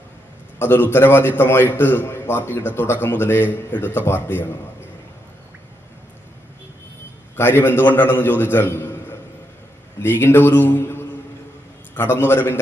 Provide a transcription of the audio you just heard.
അതൊരു ഉത്തരവാദിത്തമായിട്ട് പാർട്ടിയുടെ തുടക്കം മുതലേ എടുത്ത പാർട്ടിയാണ്. കാര്യം എന്തുകൊണ്ടാണെന്ന് ചോദിച്ചാൽ, ലീഗിന്റെ ഒരു കടന്നുവരവിന്റെ